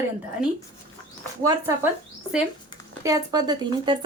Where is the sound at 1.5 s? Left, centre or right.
Centre.